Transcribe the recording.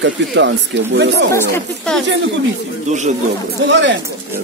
Капітанське обов'язково. Лічильну комісію. Дуже добре. Болгаренко.